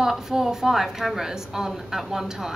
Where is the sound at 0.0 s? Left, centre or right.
Centre.